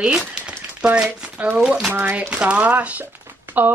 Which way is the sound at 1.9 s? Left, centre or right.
Right.